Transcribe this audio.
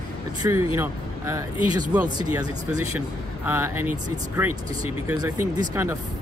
A true, Asia's world city as its position, and it's great to see, because I think this kind of